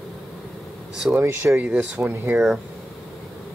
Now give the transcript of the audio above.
So let me show you this one here.